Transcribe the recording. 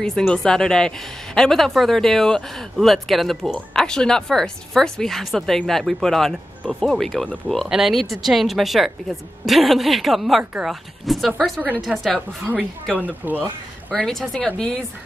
Single Saturday. And without further ado, let's get in the pool. Actually, not first. First, we have something that we put on before we go in the pool. And I need to change my shirt because apparently I got marker on it. So first we're going to test out before we go in the pool. We're going to be testing out these.